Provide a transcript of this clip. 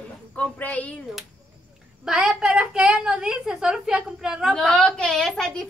Compré hilo. Vaya, pero es que ella no dice, solo fui a comprar ropa. No, que esa es diferente.